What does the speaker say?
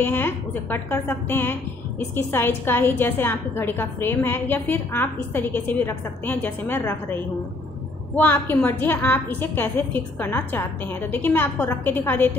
हैं उसे कट कर सकते हैं इसकी साइज का ही, जैसे आपकी घड़ी का फ्रेम है, या फिर आप इस तरीके से भी रख सकते हैं जैसे मैं रख रही हूँ। वो आपकी मर्जी है आप इसे कैसे फिक्स करना चाहते हैं। तो देखिए मैं आपको रख के दिखा देती हूँ।